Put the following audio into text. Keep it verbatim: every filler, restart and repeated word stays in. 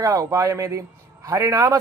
ఉపాయమేది? హరినామ.